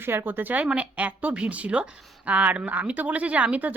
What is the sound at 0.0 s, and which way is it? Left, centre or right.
Speech, right.